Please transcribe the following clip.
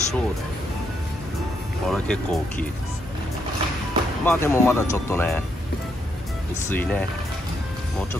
小鯛、これ結構大きいです。まあでもまだちょっとね薄いね。もうちょっ